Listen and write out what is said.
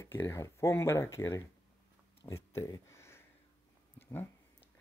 Quieres alfombra, quieres, ¿no?